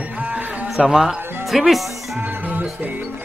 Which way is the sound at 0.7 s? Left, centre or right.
Centre.